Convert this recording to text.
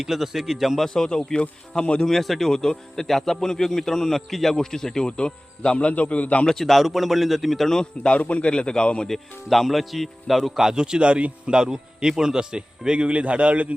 ऐकलंच असेल की जंबासवाचा उपयोग हा मधुमेहासाठी होतो, तर त्याचा पण उपयोग मित्रांनो नक्कीच या गोष्टीसाठी होतो. जांभळांचा उपयोग होतो. जांभळाची दारू पण बनली जाते मित्रांनो, दारू पण केली जाते गावामध्ये. जांभळाची दारू, काजूची दारू ही पण होत असते. वेगवेगळी झाडं लावले.